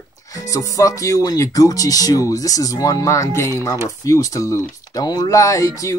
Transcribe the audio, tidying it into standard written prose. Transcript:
So fuck you and your Gucci shoes. This is one mind game I refuse to lose. Don't like you.